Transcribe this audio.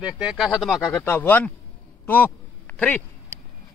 देखते हैं कैसा धमाका करता है। 1 2 3।